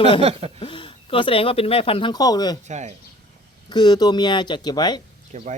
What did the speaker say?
เลย ก็แสดงว่าเป็นแม่พันธุ์ทั้งคอกเลย ใช่ คือตัวเมียจะเก็บไว้ เก็บไว้